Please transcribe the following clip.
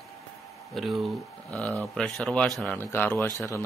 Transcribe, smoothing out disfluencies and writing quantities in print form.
ഒരു pressure വാഷറാണ്, car washer.